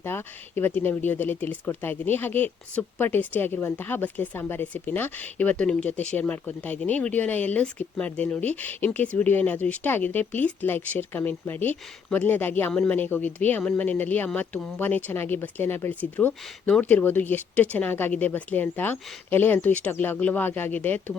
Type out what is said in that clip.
ಇವತ್ತಿನ ವಿಡಿಯೋದಲ್ಲಿ ತಿಳಿಸ್ಕೊಡ್ತಾ ಇದ್ದೀನಿ. ಹಾಗೆ ಸೂಪರ್ ಟೇಸ್ಟಿಯಾಗಿರುವಂತಹ ಬಸಳೆ ಸಾಂಬಾರ್ ರೆಸಿಪಿನ ಇವತ್ತು ನಿಮ್ಮ ಜೊತೆ ಶೇರ್ ಮಾಡ್ಕೊತಾ ಇದ್ದೀನಿ. ವಿಡಿಯೋನ ಎಲ್ಲೂ ಸ್ಕಿಪ್ ಮಾಡದೆ ನೋಡಿ. In case video ಏನಾದರೂ ಇಷ್ಟ ಆಗಿದ್ರೆ please like, share, comment ಮಾಡಿ. ಮೊದಲನೇದಾಗಿ ಅಮ್ಮನ ಮನೆಗೆ ಹೋಗಿದ್ವಿ. ಅಮ್ಮನ ಮನೆಯಲ್ಲಿ ಅಮ್ಮ ತುಂಬಾ ಚೆನ್ನಾಗಿ ಬಸಳೆನ ಬೆಳೆಸಿದ್ರು. ನೋಡ್ತಿರ್ಬೋದು ಎಷ್ಟು ಚೆನ್ನಾಗಾಗಿದೆ ಬಸಳೆ ಅಂತ. ಎಲೆ ಅಂತೂ ಇಷ್ಟು ಅಗಲವಾಗಿದೆ.